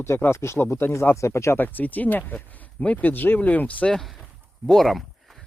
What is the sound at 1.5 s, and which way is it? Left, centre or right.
Speech, left.